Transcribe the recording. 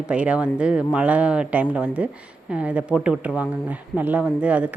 பயிராக வந்து மழை டைமில் வந்து இதை போட்டு விட்டுருவாங்கங்க. நல்லா வந்து அதுக்கு.